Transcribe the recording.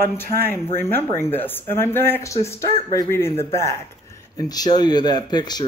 Fun time remembering this. And I'm going to actually start by reading the back and show you that picture.